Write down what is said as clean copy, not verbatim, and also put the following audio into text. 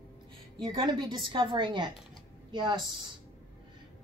You're going to be discovering it. Yes.